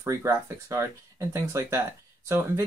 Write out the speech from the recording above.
Free graphics card, and things like that. So